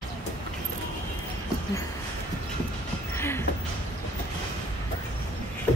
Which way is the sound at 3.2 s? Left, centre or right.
Centre.